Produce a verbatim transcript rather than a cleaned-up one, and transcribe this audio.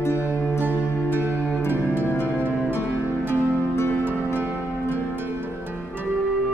(no speech)